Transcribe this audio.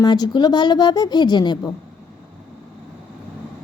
মাছগুলো ভালোভাবে ভেজে নেব।